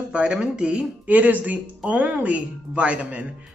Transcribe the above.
Vitamin D. It is the only vitamin